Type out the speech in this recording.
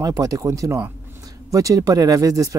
Mai poate continua. Vă ce părere aveți despre